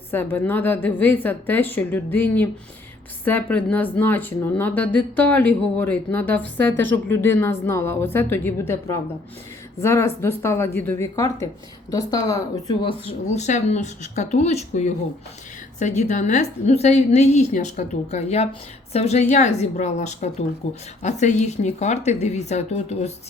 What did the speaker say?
Себе. Надо дивитися те, що людині все предназначено. Надо деталі говорити, надо все те, щоб людина знала. Оце тоді буде правда. Зараз достала дідові карти, достала оцю волшебну шкатулочку його. Це діда Нест. Ну, це не їхня шкатулка. Це вже я зібрала шкатулку, а це їхні карти. Дивіться, тут ось.